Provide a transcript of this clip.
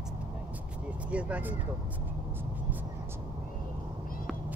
Sí, sí es bajito.